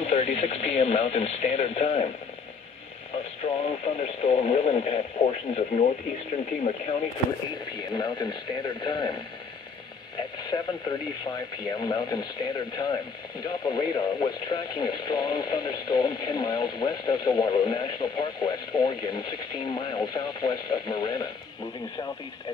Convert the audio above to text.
36 p.m. Mountain Standard Time. A strong thunderstorm will impact portions of northeastern Pima County through 8 p.m. Mountain Standard Time. At 7:35 p.m. Mountain Standard Time, Doppler radar was tracking a strong thunderstorm 10 miles west of Saguaro National Park, West Oregon, 16 miles southwest of Marana, moving southeast at